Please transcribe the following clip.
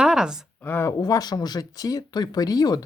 Зараз у вашому житті той період,